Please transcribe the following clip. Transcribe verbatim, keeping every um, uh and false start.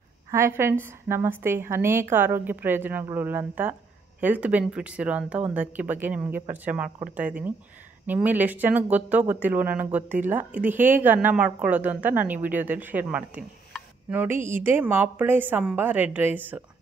Hi friends, ನಮಸ್ತೆ. ಅನೇಕ ಆರೋಗ್ಯ ಪ್ರಯೋಜನಗಳುಳ್ಳಂಥ ಹೆಲ್ತ್ ಬೆನಿಫಿಟ್ಸ್ ಇರುವಂಥ ಒಂದು ಅಕ್ಕಿ ಬಗ್ಗೆ ನಿಮಗೆ ಪರಿಚಯ ಮಾಡಿಕೊಡ್ತಾ ಇದ್ದೀನಿ. ನಿಮ್ಮಲ್ಲಿ ಎಷ್ಟು ಜನಕ್ಕೆ ಗೊತ್ತೋ ಗೊತ್ತಿಲ್ವೋ ನನಗೆ ಗೊತ್ತಿಲ್ಲ. ಇದು ಹೇಗೆ ಅನ್ನ ಮಾಡ್ಕೊಳ್ಳೋದು ಅಂತ ನಾನು ಈ ವಿಡಿಯೋದಲ್ಲಿ ಶೇರ್ ಮಾಡ್ತೀನಿ. ನೋಡಿ, ಇದೇ ಮಾಪಳೆ ಸಂಬ ರೆಡ್ ರೈಸು.